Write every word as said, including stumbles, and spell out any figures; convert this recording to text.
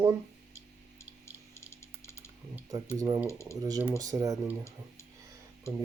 Так, візьмемо режим усереднення.